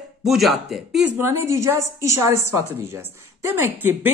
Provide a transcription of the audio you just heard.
Bu cadde. Biz buna ne diyeceğiz? İşaret sıfatı diyeceğiz. Demek ki